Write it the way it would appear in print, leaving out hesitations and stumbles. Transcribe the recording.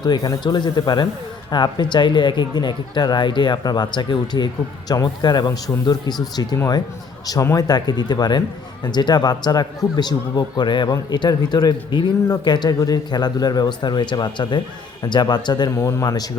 এখানে চলে যেতে পারেন। আপনি চাইলে এক এক দিন এক একটা রাইডে আপনার বাচ্চাকে উঠিয়ে খুব চমৎকার এবং সুন্দর কিছু স্মৃতিময় সময় তাকে দিতে পারেন, যেটা বাচ্চারা খুব বেশি উপভোগ করে। এবং এটার ভিতরে বিভিন্ন ক্যাটাগরির খেলাধুলার ব্যবস্থা রয়েছে বাচ্চাদের, যা বাচ্চাদের মন মানসিক।